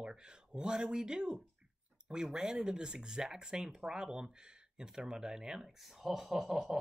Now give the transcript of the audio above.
What do we do? We ran into this exact same problem in thermodynamics.